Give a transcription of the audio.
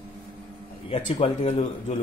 अच्छी क्वालिटी का जो।